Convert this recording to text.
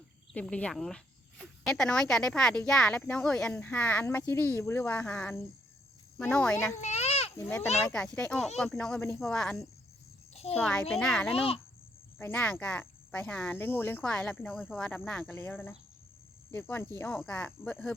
เต็มกระหยังละ แม่ตาน้อยก็ได้ผ้าเดียวย่าแล้วพี่น้องเอ้ยอันหาอันมาชิรีบ่หรือว่าหาอัน มาหน่อยนะ นี่แม่ตาน้อยก็สิได้ออกก่อนพี่น้องเอ้ยบัดนี้เพราะว่าอัน ควายไปหน้าแล้วเนาะ ไปหน้ากะไปหาเลี้ยงงูเลี้ยงควายแล้วพี่น้องเอ้ยเพราะว่าดำหน้ากันแล้วนะ เดี๋ยวก่อนจีออกกะเบเฮอ